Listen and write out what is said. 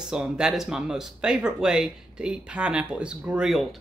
Some. That is my most favorite way to eat pineapple, is grilled.